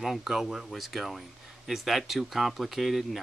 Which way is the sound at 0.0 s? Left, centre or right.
Centre.